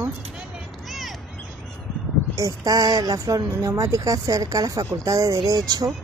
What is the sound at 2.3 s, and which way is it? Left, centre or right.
Speech, right.